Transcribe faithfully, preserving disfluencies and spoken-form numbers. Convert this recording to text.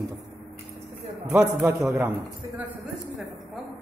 двадцать два килограмма. Теперь давай все вытащим, я потом.